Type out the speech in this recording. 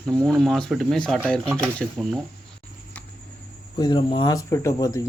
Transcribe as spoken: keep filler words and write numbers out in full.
இந்த மூணு மாஸ்பெட்டுமே ஷார்ட் ஆகிருக்கான்னு சொல்லி செக் பண்ணணும். இப்போ இதில் மாஸ்பெட்டை பார்த்தீங்கன்னா.